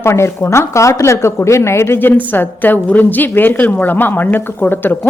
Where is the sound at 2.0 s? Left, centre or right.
Left.